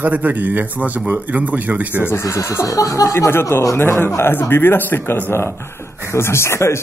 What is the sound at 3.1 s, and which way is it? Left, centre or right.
Speech, left.